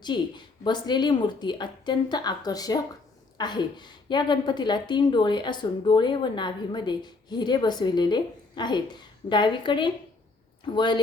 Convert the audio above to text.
बसलेली मूर्ती अत्यंत आकर्षक आहे. या गणपतीला तीन डोळे असून डोळे व नाभीमध्ये हिरे बसविलेले आहेत. डावीकडे वळले.